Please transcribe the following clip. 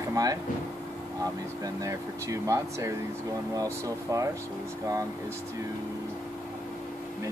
Akamai. He's been there for 2 months. Everything's going well so far. So this gong is to.